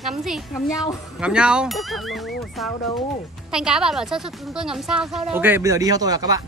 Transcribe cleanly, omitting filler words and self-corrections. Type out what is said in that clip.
Ngắm gì? Ngắm nhau. Ngắm nhau. Alo, sao đâu? Thành cá bảo cho chúng tôi ngắm sao, sao đâu. Ok, bây giờ đi theo tôi là các bạn.